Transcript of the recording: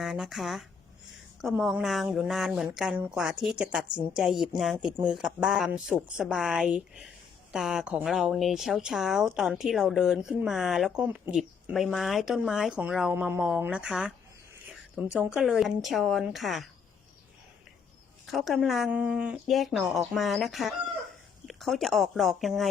นะคะ ก็มองนางอยู่นานเหมือนกันกว่าที่จะตัดสินใจหยิบนางติดมือกลับบ้านสุขสบาย ตาของเราในเช้าๆตอนที่เราเดินขึ้นมา แล้วก็หยิบใบไม้ต้นไม้ของเรามามองนะคะ สมทรงก็เลยอัญชรค่ะ เขากำลังแยกหน่อออกมานะคะ เขาจะออกดอกยังไง